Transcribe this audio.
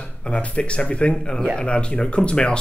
and I'd fix everything, and I'd, you know, come to me, I'll